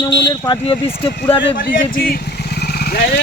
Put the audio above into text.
তৃণমূলের party অফিসকে পুরাবে BJP.